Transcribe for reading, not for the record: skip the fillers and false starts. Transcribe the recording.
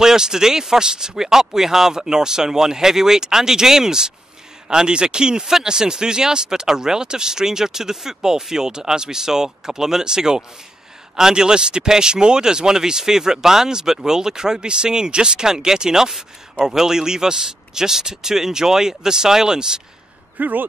Players today, first up we have North Sound 1 heavyweight Andy James. Andy's a keen fitness enthusiast, but a relative stranger to the football field, as we saw a couple of minutes ago. Andy lists Depeche Mode as one of his favourite bands, but will the crowd be singing Just Can't Get Enough, or will he leave us just to enjoy the silence? Who wrote